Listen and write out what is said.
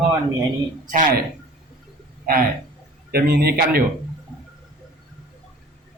ราะมันมีไอ้นี้ ใช่ ใช่ จะมีนี้กันอยู่